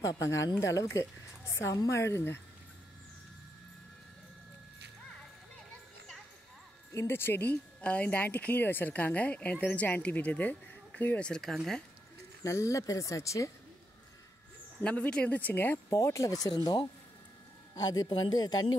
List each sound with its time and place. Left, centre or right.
0.6 s a woman's voice: left
6.9 s speech: left
7.8 s speech: centre
12.4 s a woman's voice: left
14.8 s speech: centre
15.9 s speech: left